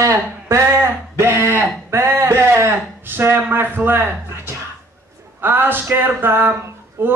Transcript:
Б. Б. Б. Б. Шемехле. Ашкердам.